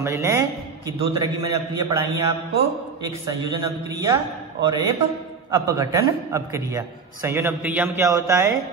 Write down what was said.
समझ लें कि दो तरह की मैंने अपक्रिया पढ़ाई है आपको, एक संयोजन अपक्रिया और एक अपघटन अपक्रिया। संयोजन अपक्रिया में क्या होता है?